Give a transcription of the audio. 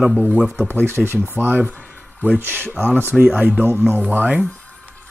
With the PlayStation 5, which honestly I don't know why.